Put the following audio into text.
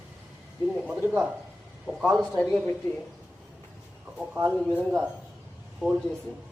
దీన్ని మొదటగా ఒక కాలు స్ట్రైట్గా పెట్టి ఒక కాలుని ఈ విధంగా ఫోల్డ్ చేసి.